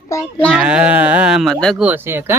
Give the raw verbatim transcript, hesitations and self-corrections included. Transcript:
હા, આમાં દગો છે કા?